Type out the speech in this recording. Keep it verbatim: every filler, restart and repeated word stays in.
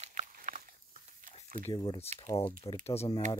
I forget what it's called, but it doesn't matter.